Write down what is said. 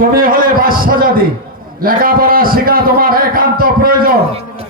তুমি হলে বাদশাজাদি, লেখাপড়া শেখা তোমার একান্ত প্রয়োজন।